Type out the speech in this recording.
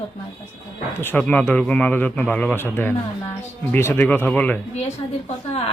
মায়ের কাছে থাকে। তো সৎ মা তো ওরকম আদর যত্ন ভালোবাসা দেয় না? না না। বিয়ে শাদীর কথা বলে? বিয়ে শাদির কথা।